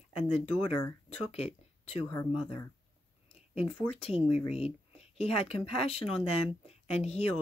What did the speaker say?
And the daughter took it to her mother. In 14 we read, He had compassion on them and healed